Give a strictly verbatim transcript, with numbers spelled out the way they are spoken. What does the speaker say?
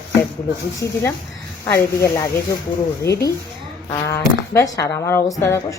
ট্যাগগুলো গুছিয়ে দিলাম। আর এদিকে লাগেজও পুরো রেডি। আর ব্যাস, আর আমার অবস্থা দেখো।